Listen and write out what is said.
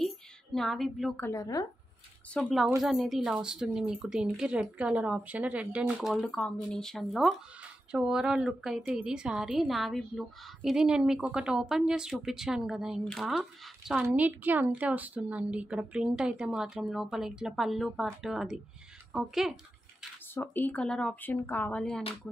Navy blue colour. So blouse అనేది ఇలా వస్తుంది మీకు దీనికి red colour option, red and gold కాంబినేషన్లో. So overall look అయితే ఇది శారీ నావీ బ్లూ. ఇది నేను మీకు ఒకటి ఓపెన్ చేసి చూపించాను కదా ఇంకా. సో అన్నిటికీ అంతే వస్తుందండి. ఇక్కడ ప్రింట్ అయితే మాత్రం లోపల ఇట్లా పళ్ళు పార్ట్ అది. ఓకే, సో ఈ కలర్ ఆప్షన్ కావాలి అనుకుంటే.